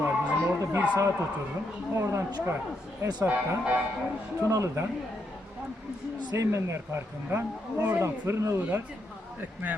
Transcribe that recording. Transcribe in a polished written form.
Var bizim orada bir saat otururum. Oradan çıkar Esat'tan, Tunalı'dan, Seymenler Parkı'ndan, oradan fırına uğrar. Ekmeğe.